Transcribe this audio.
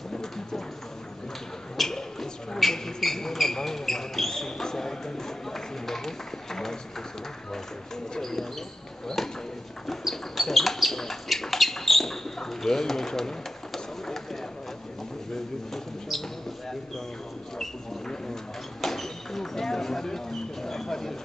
It's true, but you see, when a man on the same side and same level, man supposed to work. What? China? Yeah, you in China? Yeah, you some China? Yeah.